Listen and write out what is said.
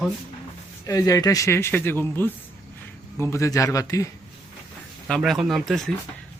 এই যে এটা শেষ, এই যে গম্বুজ, গম্বুজের ঝাড়বাতি। আমরা এখন নামতেছি।